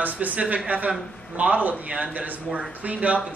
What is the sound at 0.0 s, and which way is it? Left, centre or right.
A man's voice, right.